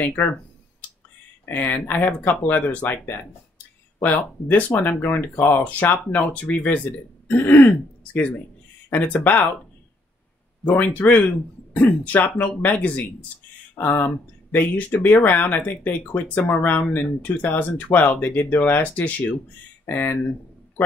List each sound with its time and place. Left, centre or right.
0.0 s a sound: left
1.4 s speech: left
7.3 s throat clearing: left
7.6 s speech: left
10.7 s speech: left
16.3 s speech: centre